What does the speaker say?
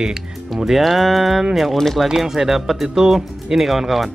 Kemudian yang unik lagi yang saya dapat itu ini kawan-kawan.